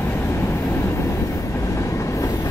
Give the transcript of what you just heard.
(no speech)